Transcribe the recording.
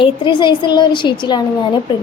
A3 സൈസുള്ള ഒരു ഷീറ്റിലാണ് ഞാൻ പ്രിന്റ്.